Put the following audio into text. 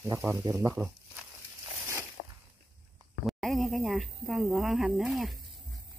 Lắc qua mình kia mình bắt luôn. Đấy nghe cả nhà, con ngựa con hành nữa nha.